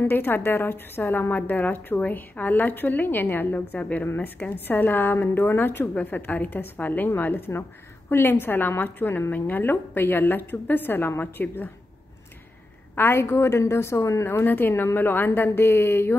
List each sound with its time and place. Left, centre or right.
0.0 s a woman's voice: left
1.3 s a woman's voice: left
12.9 s a woman's voice: left
14.4 s a woman's voice: left